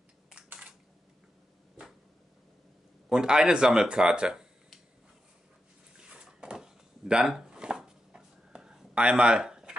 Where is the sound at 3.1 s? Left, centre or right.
Centre.